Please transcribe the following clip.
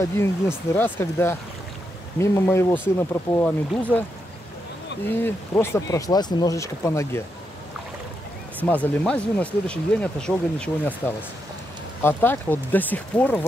Один единственный раз, когда мимо моего сына проплыла медуза и просто прошлась немножечко по ноге. Смазали мазью, на следующий день от ожога ничего не осталось. А так вот до сих пор.